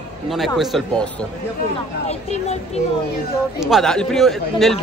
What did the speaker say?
Non è questo il posto. No, è il primo video. Guarda, il primo, nel